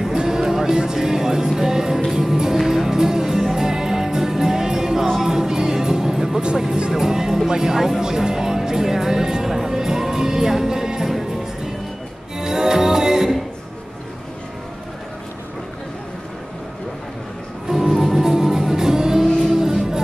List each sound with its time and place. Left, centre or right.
0.0 s music: centre
17.6 s music: centre